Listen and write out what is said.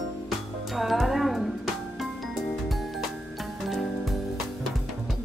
Cada uno.